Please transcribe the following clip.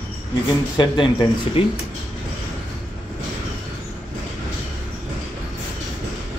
You can set the intensity.